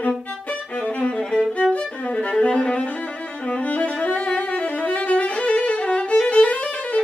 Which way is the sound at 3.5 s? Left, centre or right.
Left.